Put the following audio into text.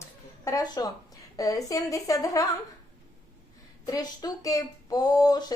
Хорошо. 70 грам, 3 штуки по